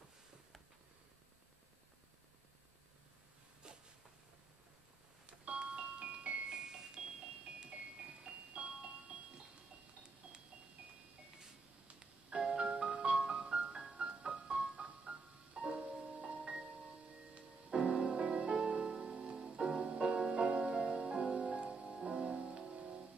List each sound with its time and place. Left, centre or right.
3.6 s a sound: right
5.2 s music: right
6.5 s music: centre
7.7 s music: right
12.3 s music: centre